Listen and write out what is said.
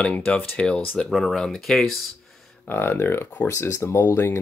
Running dovetails that run around the case. And there, of course, is the molding.